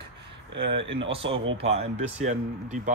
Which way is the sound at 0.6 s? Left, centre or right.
Right.